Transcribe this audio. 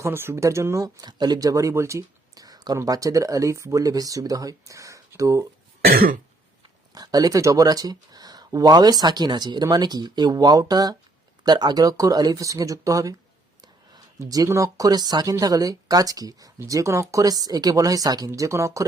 এখন সুবিধার জন্য আলিফ জবরই বলছি, কারণ বাচ্চাদের আলিফ বললে বেশি সুবিধা হয়। তো আলিফে জবর আছে, ওয়াওয়ে সাকিন আছে। এর মানে কি? এই ওয়াওটা তার আগের অক্ষর আলিফের সঙ্গে যুক্ত হবে। যে কোনো অক্ষরে সাকিন থাকলে কাজ কি? যে কোনো অক্ষরে একে বলা হয় সাকিন। যে কোনো অক্ষরে।